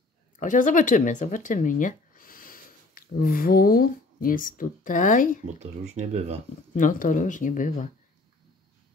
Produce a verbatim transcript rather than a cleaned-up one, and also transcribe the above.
Chociaż zobaczymy, zobaczymy, nie? W jest tutaj. Bo to różnie bywa. No to różnie bywa.